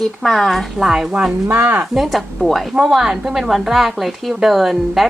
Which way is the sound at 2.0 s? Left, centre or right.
Centre.